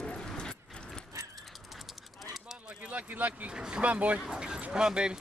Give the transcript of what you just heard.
Come on, Lucky, Lucky, Lucky. Come on, boy. Come on, baby.